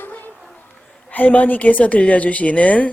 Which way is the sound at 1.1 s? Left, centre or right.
Left.